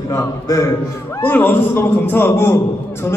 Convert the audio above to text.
네, 오늘 와주셔서 너무 감사하고 저는.